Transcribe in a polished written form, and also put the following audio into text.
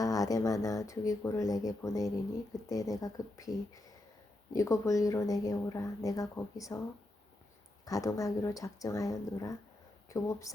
아데마나 두기고를 네게 보내리니 그때 네가 급히 니고볼리로 내게 오라. 내가 거기서 가동하기로 작정하였노라. 교법사.